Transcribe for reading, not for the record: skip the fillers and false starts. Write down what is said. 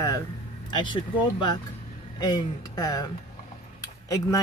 I should go back and ignite.